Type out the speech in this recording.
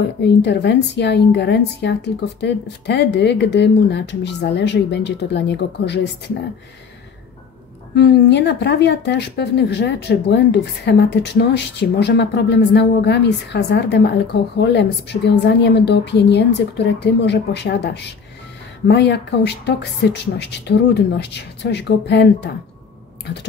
Interwencja, ingerencja tylko wtedy, gdy mu na czymś zależy i będzie to dla niego korzystne. Nie naprawia też pewnych rzeczy, błędów, schematyczności. Może ma problem z nałogami, z hazardem, alkoholem, z przywiązaniem do pieniędzy, które ty może posiadasz. Ma jakąś toksyczność, trudność, coś go pęta. Od